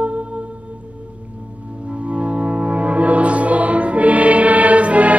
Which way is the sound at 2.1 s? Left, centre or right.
Right.